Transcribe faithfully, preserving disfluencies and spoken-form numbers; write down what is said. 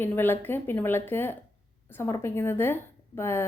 പിൻവിളക്ക് പിൻവിളക്ക് സമർപ്പിക്കുന്നത്.